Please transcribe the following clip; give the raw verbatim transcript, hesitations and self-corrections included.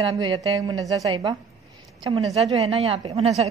भी हो जाता है मुनज़्ज़ा साहिबा। अच्छा, मुनज़्ज़ा जो है ना यहाँ पे मुनज़्ज़ा।